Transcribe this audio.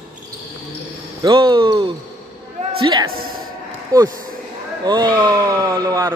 Yo. Yes. Push. Oh, luar.